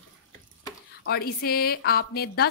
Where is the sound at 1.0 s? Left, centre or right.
Left.